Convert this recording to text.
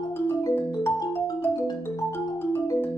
(no speech)